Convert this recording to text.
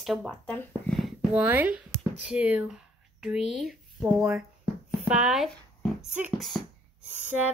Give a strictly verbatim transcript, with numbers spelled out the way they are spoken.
Still bought them. One, two, three, four, five, six, seven.